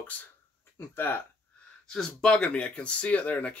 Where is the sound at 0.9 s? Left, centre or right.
Left.